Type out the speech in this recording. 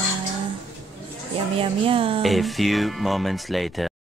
Yum, yum, yum. A few moments later.